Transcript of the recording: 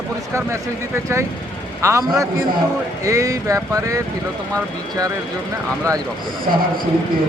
পরিষ্কার মেসেজ দিতে চাই, আমরা কিন্তু এই ব্যাপারে তিলোত্তমার বিচারের জন্য আমরা আজ রক্তদান।